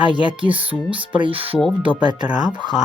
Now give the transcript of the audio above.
А як Ісус прийшов до Петра в